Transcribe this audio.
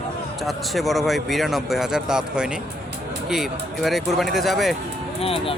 চাচ্ছে বড় ভাই 92,000, দাঁত হয়নি। কি এবারে কুরবানিতে যাবে? হ্যাঁ।